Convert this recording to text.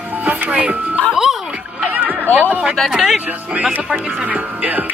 Oh! Oh, that's it. That's the parking center. Yeah.